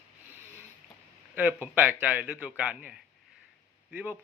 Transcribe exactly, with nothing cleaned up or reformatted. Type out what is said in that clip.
เออผมแปลกใจฤดูกาลเนี่ย ลิเวอร์